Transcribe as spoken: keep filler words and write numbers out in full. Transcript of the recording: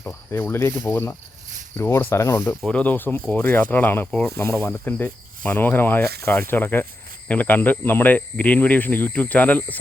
കേട്ടോ. അതേ ഉള്ളിലേക്ക് പോകുന്ന ഒരുപാട് സ്ഥലങ്ങളുണ്ട്. ഓരോ ദിവസവും ഓരോ യാത്രകളാണ്. ഇപ്പോൾ നമ്മുടെ വനത്തിന്റെ മനോഹരമായ കാഴ്ചകളൊക്കെ നിങ്ങൾ കണ്ട് നമ്മുടെ green media vision YouTube channel.